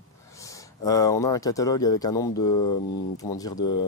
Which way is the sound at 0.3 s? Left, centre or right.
Centre.